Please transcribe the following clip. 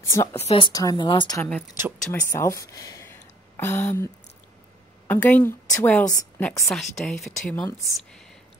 It's not the first time, the last time I've talked to myself. I'm going to Wales next Saturday for 2 months.